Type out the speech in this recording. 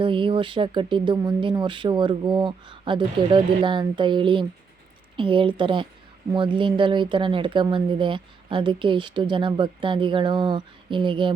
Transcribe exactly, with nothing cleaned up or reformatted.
ಈ ವರ್ಷ ಕಟ್ಟಿದ್ದು ಮುಂದಿನ ವರ್ಷವರೆಗೂ ಅದು ಕೆಡೋದಿಲ್ಲ ಅಂತ ಹೇಳಿ ಹೇಳ್ತಾರೆ. ಮೊದಲಿಂದಲೂ ಈ ಥರ ನಡ್ಕೊಂಬಂದಿದೆ. ಅದಕ್ಕೆ ಇಷ್ಟು ಜನ ಭಕ್ತಾದಿಗಳು ಇಲ್ಲಿಗೆ.